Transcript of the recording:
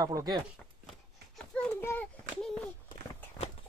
આપણો કે. 15 મિનિટ.